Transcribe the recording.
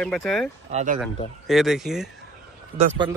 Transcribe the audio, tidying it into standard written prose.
Time बचा है? आधा घंटा। ये देखिए 10-15।